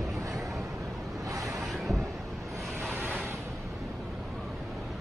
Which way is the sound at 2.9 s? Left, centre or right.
Right.